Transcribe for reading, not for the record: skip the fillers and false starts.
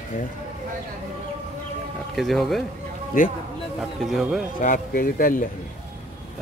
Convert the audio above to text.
হ্যাঁ। 8 কেজি হবে? জি। 8 কেজি হবে? 7 কেজি তাইলে।